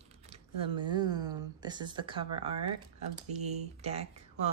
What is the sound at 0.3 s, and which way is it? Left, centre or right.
Speech, centre.